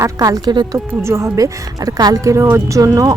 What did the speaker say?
আর কালকেরও তো পুজো হবে, আর কালকেরও ওর জন্য।